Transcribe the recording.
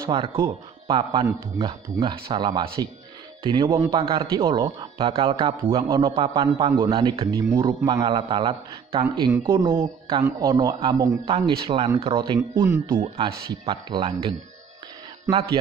Swarga, papan bungah-bungah salawase. Dene wong pakarti ala bakal kabuang ana papan panggonane geni murup mangalat-alat kang ing kono kang ana amung tangis lan keroting untu asipat langgeng. Nadyan.